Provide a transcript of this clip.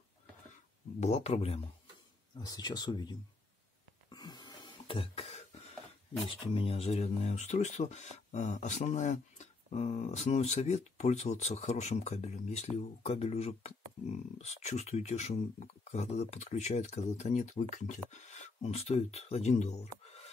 Была проблема. А сейчас увидим. Так, есть у меня зарядное устройство. Основной совет — пользоваться хорошим кабелем. Если кабель уже чувствуете, что он когда-то подключает, когда-то нет, выкиньте. Он стоит $1.